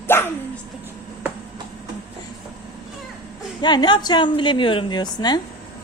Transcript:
Gelmemiştik. Yani ne yapacağımı bilemiyorum diyorsun he?